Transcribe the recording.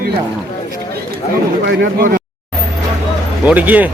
കൊടുക്ക്.